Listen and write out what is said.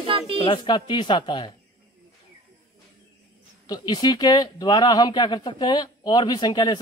Plus का 30 आता है। तो इसी के द्वारा हम क्या कर सकते हैं, और भी संख्या ले।